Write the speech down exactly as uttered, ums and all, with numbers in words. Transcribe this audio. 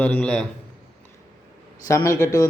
பாருங்களேன், சமையல் கட்டு.